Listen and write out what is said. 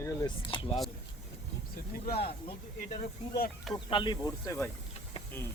পুরা নদী এটারে পুরা টোটালি ভরছে ভাই।